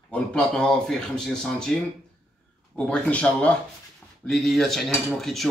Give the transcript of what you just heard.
والبلاطو هو فيه 50 سنتيم. وبغيت ان شاء الله ليديات يعني هانتوما كي.